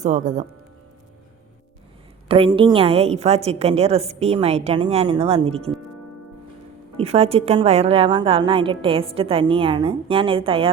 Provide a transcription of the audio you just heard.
സ്വാഗതം. ട്രെൻഡിങ് ആയ ഇഫ ചിക്കന്റെ റെസിപ്പിയുമായിട്ടാണ് ഞാനിന്ന് വന്നിരിക്കുന്നത്. ഇഫ ചിക്കൻ വൈറലാവാൻ കാരണം അതിന്റെ ടേസ്റ്റ് തന്നെയാണ്. ഞാനിത്.